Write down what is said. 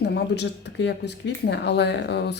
Мабуть, вже таки якось квітне, але.